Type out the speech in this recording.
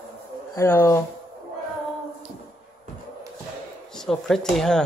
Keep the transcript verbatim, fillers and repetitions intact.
Hello. So pretty, huh?